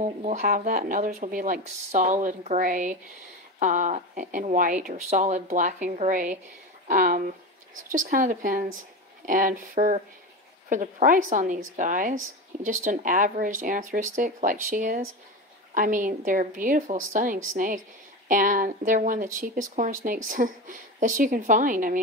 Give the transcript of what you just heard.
will have that, and others will be like solid gray and white, or solid black and gray. So it just kind of depends. And for the price on these guys, just an average anerythristic like she is, I mean, they're a beautiful, stunning snake, and they're one of the cheapest corn snakes that you can find.